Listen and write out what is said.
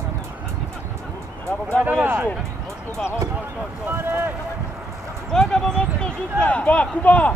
Brawo, brawo, Jezu! Chodź Kuba, chodź, chodź, chodź, chodź. Uwaga, bo mocno rzuca! Kuba, Kuba!